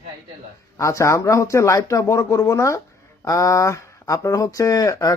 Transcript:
আচ্ছা, আমরা হচ্ছে লাইভটা বড় করব না। আপনারা হচ্ছে।